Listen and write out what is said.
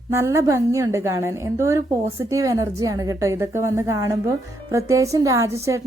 നല്ല ഭംഗിയുണ്ട് കാണാൻ. എന്തോ ഒരു പോസിറ്റീവ് എനർജിയാണ് കേട്ടോ ഇതൊക്കെ വന്ന് കാണുമ്പോൾ. പ്രത്യേകിച്ചും രാജുചേട്ടൻ.